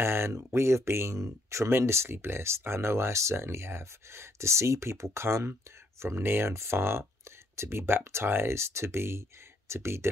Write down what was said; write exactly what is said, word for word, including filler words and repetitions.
And we have been tremendously blessed. I know I certainly have, to see people come from near and far to be baptized, to be to be